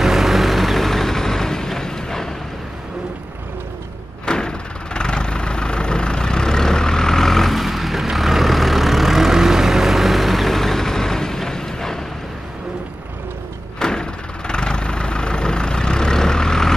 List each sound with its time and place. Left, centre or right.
0.0 s vehicle: centre
4.3 s vehicle: centre
13.7 s door: centre
14.5 s vehicle: centre